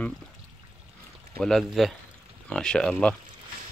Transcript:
ولذة ما شاء الله.